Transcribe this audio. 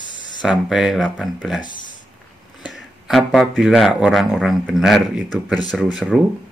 sampai 18. Apabila orang-orang benar itu berseru-seru,